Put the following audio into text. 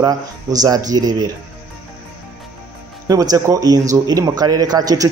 Uzabyirebera. Twibutse ko iyi nzu iri mu karere ka Kicukiro.